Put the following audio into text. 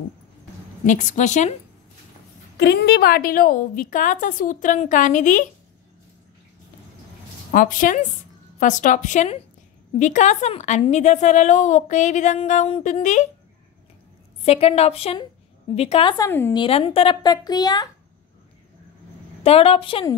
Next question, క్రింది వాటిలో వికాస సూత్రం కానిది? Options. First option, వికాసం అన్ని దశలలో ఒకే విధంగా ఉంటుంది. సెకండ్ ఆప్షన్, వికాసం నిరంతర ప్రక్రియ. Third option,